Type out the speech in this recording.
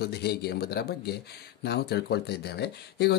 ಹೇಗೆ ಎಂಬುದರ ಬಗ್ಗೆ ನಾವು ತಿಳ್ಕೊಳ್ತಾ ಇದ್ದೇವೆ. ಈಗ.